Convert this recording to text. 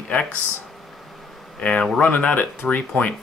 X, and we're running that at 3.5